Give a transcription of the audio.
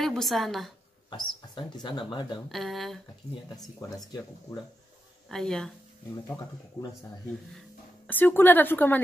Karibu sana. Asante sana madam, lakini hata sikuwa nasikia kukula. Aya. Nimetoka tu kukula saa hii. Si ukula hata tu kama.